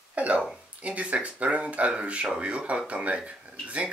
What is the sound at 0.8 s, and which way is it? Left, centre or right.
Speech, right.